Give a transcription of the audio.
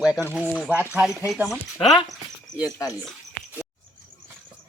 કન હું વાત સારી થઈ તમને? હા. એક આલે.